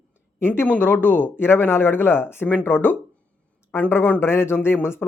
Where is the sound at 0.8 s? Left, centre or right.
Left.